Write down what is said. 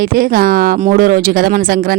అయితే మూడో రోజు కదా మన సంక్రాంతి.